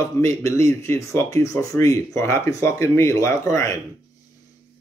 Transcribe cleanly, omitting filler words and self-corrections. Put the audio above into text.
Make believe she'd fuck you for free for a happy fucking meal while crying.